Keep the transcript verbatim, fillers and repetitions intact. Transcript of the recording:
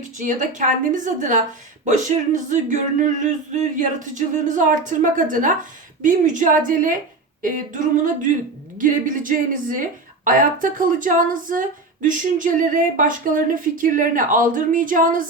için ya da kendiniz adına başarınızı, görünürlüğünüzü, yaratıcılığınızı artırmak adına bir mücadele e, durumuna girebileceğinizi, ayakta kalacağınızı, düşüncelere, başkalarının fikirlerine aldırmayacağınızı.